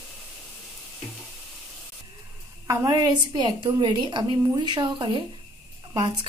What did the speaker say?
আমার রেসিপি একদম রেডি। আমি মুড়ি সহকারে মাছ।